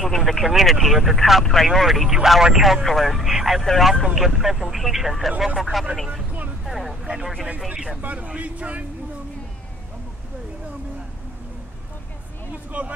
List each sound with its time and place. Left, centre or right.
0.0 s speech: centre
6.6 s a sound: centre
7.6 s speech: centre
8.0 s speech: right
12.7 s speech: right